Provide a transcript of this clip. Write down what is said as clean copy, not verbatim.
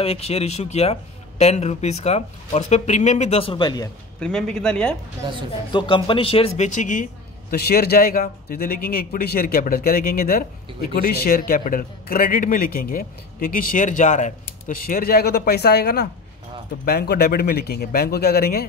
एक share issue किया 10 rupees का और उस पर प्रीमियम भी 10 रुपये लिया है। प्रीमियम भी कितना लिया है? 10 रुपये। तो कंपनी शेयर्स बेचेगी तो शेयर जाएगा, तो इधर लिखेंगे equity share capital. क्या लिखेंगे इधर? Equity share capital. Credit में लिखेंगे क्योंकि शेयर जा रहा है, तो शेयर जाएगा तो पैसा आएगा ना, तो बैंक को डेबिट में लिखेंगे। बैंक को क्या करेंगे?